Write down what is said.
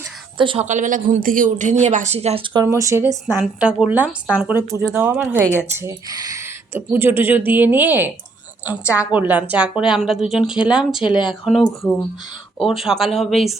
তো সকালবেলা ঘুম থেকে উঠে নিয়ে বাসি কাজকর্ম সেরে স্নানটা করলাম। স্নান করে পুজো দেওয়া আমার হয়ে গেছে। তো পুজো টুজো দিয়ে নিয়ে চা করলাম। চা করে আমরা দুজন খেলাম। ছেলে এখনও ঘুম, ওর সকাল হবে।